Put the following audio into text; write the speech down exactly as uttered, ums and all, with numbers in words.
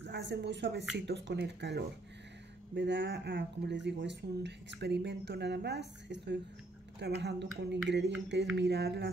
Hacen muy suavecitos con el calor, ¿verdad? Ah, como les digo, es un experimento nada más. Estoy trabajando con ingredientes, mirar las